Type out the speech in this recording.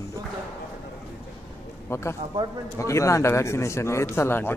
ಒಕ್ಕ ಇರ್ನಾಂಡ vaccination ಏತ್ ಸಲ?